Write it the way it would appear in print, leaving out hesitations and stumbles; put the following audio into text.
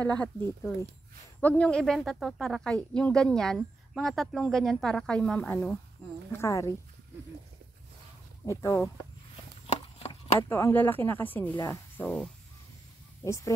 Lahat dito eh. Huwag niyong ibenta to para kay, yung ganyan, mga tatlong ganyan para kay Ma'am ano, Akari. Ito. Ito, ang lalaki na kasi nila. So, spray.